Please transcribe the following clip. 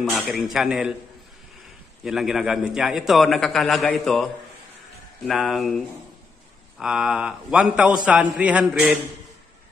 Mga Kiring Channel. Yan lang ginagamit niya. Ito, nagkakahalaga ito ng 1,300.